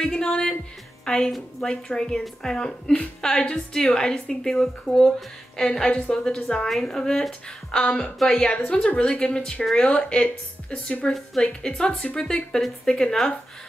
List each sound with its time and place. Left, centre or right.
0.0 s a woman's voice: centre